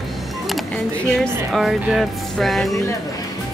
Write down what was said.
And here's are the brand.